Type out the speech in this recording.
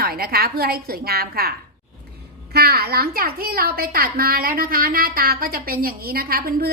น่อยนะคะ เพื่อให้สวยงามค่ะ ค่ะ หลังจากที่เราไปตัดมาแล้วนะคะ หน้าตาก็จะเป็นอย่างนี้นะคะเพื่อนๆ